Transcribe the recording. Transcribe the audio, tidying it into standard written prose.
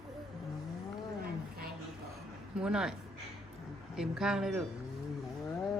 หมูหน่อย เต็มข้างเลยลูก หมูเอ้